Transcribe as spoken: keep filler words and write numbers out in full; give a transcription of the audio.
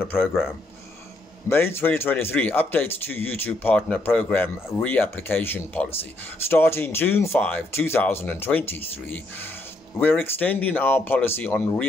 Program. May twenty twenty-three, updates to YouTube Partner Program reapplication policy. Starting June fifth, two thousand twenty-three, we're extending our policy on re